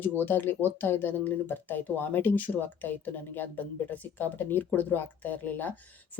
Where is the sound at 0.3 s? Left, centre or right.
Left.